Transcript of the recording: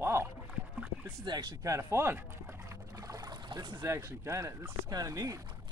Wow, this is actually kind of fun. This is kind of neat.